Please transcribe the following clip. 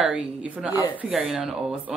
If you don't have figurine on the house.